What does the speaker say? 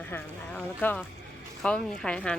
อาหารแล้ว แล้วก็เขามีขายอาหาร